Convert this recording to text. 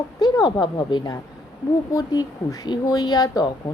ভক্তের অভাব হবে না। ভূপতি খুশি হইয়া তখন।